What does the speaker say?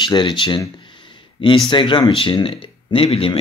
İşler için, Instagram için, ne bileyim.